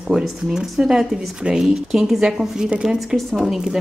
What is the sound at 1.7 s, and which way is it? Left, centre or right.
A woman's voice, centre.